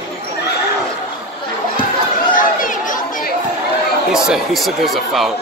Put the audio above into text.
He said there's a foul.